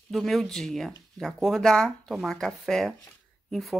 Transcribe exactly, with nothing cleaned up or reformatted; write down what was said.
do meu dia, de acordar, tomar café, informar.